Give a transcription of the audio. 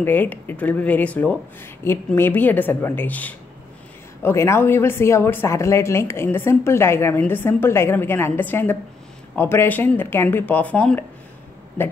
Rate, it will be very slow. It may be a disadvantage. Okay, now we will see about satellite link in the simple diagram. In the simple diagram, we can understand the operation that can be performed, that